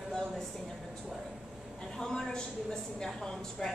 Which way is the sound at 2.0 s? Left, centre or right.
Centre.